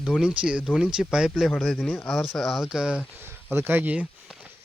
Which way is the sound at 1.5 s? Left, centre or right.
Centre.